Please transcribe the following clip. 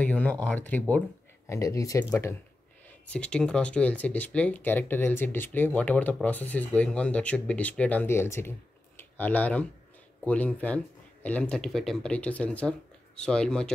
Uno R3 board and reset button. 16x2 LCD display, character LCD display, whatever the process is going on that should be displayed on the LCD. Alarm, cooling fan, LM35 temperature sensor, soil moisture.